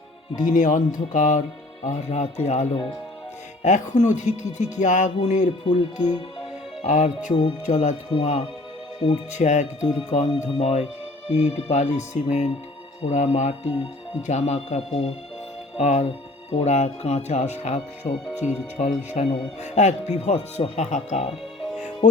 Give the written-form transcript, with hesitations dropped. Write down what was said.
দিনে অন্ধকার আর রাতে আলো। এখনও ধিকি ধিকি আগুনের ফুলকি আর চোখ জ্বলা ধোঁয়া উঠছে এক দুর্গন্ধময় ইট, বালি, সিমেন্ট, পোড়া মাটি, জামা কাপড় আর পোড়া কাঁচা শাক সবজির ঝলসানো এক বীভৎস হাহাকার।